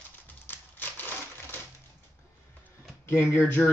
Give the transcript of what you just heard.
Game Gear jersey.